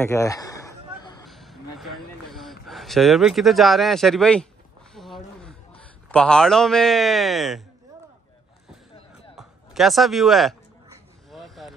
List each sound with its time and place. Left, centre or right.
0.0 s a sound: centre
6.1 s speech: centre
9.3 s music: centre
11.2 s vehicle: centre